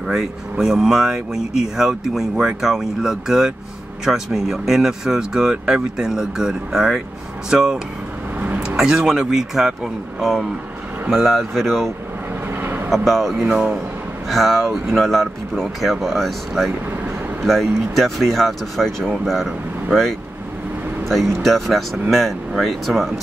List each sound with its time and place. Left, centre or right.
0.0 s speech: centre
11.1 s speech: centre
12.4 s vehicle: right
12.9 s speech: centre
14.3 s speech: centre